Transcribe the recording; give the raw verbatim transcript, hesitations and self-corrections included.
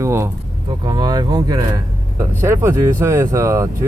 그리고 또 가만히 보니까 셀프 주유소에서.